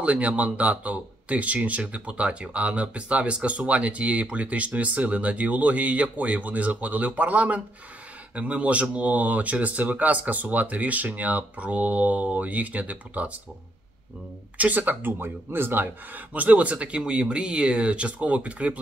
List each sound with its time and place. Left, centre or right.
0.0 s speech: right
14.6 s speech: right
15.0 s speech: right
16.3 s speech: right